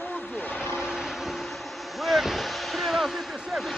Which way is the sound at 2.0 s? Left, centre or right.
Centre.